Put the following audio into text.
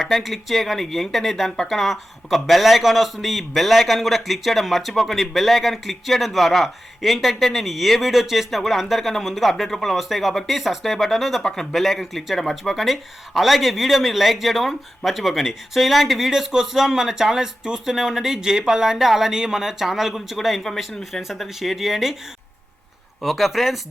Button click చేయగానే వెంటనే దాని పక్కన ఒక బెల్ ఐకాన్ వస్తుంది. ఈ బెల్ ఐకాన్ కూడా క్లిక్ చేయడం మర్చిపోకండి. Bell icon click చేయడం ద్వారా ఏంటంటే నేను ఏ వీడియో చేసినా కూడా అందరికన్నా ముందుగా అప్డేట్ రూపంలో వస్తాయి కాబట్టి సబ్స్క్రైబ్ బటన్, దాని పక్కన bell icon click చేయడం మర్చిపోకండి. అలాగే వీడియో మీరు లైక్ చేయడం మర్చిపోకండి. సో ఇలాంటి వీడియోస్ కోసం మన ఛానల్స్ చూస్తూనే ఉండండి. జైపాల్ అండి. అలానే మన ఛానల్ గురించి కూడా ఇన్ఫర్మేషన్ మీ ఫ్రెండ్స్ అందరికీ షేర్ చేయండి. Okay friends.